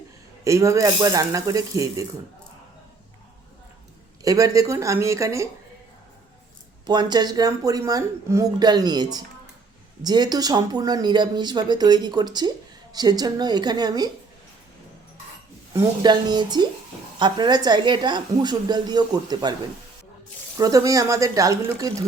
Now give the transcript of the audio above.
এইভাবে একবার রান্না করে খেয়ে দেখুন। এবার দেখুন, আমি এখানে 50 গ্রাম পরিমাণ মুগ ডাল নিয়েছি। যেহেতু সম্পূর্ণ নিরামিষভাবে তৈরি করছি, সেজন্য এখানে আমি মুগ ডাল নিয়েছি। আপনারা চাইলে এটা মুসুর ডাল দিয়েও করতে পারবেন। প্রথমেই আমাদের ডালগুলোকে ধুয়ে